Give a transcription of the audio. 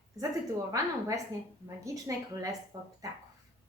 Zatytułowaną właśnie Magiczne Królestwo Ptaków.